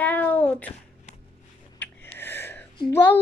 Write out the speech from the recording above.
World.